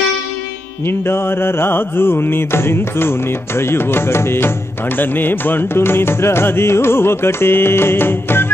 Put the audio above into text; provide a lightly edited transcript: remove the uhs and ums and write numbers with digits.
నిండార రాజు నిద్రించు నిద్రయు ఒకటే, అండనే బంటు నిద్ర అది ఒకటే.